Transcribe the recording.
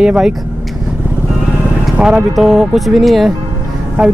ये बाइक। और अभी तो कुछ भी नहीं है, अभी।